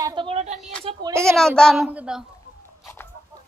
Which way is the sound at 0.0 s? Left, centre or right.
Centre.